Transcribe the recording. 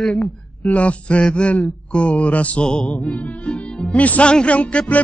La fe del corazón. Mi sangre aunque.